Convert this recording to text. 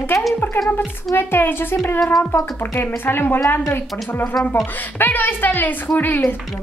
Kevin, ¿por qué rompes tus juguetes? Yo siempre los rompo, que porque me salen volando y por eso los rompo. Pero esta les juro y les prometo.